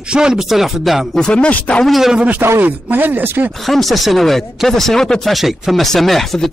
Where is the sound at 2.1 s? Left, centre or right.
Right.